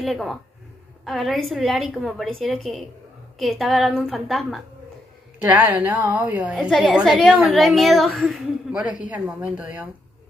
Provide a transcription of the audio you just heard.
Como agarrar el celular y como pareciera que está agarrando un fantasma. Claro, no, obvio. Es que vos elegís el Sería un re miedo. Vos elegís el momento, digamos.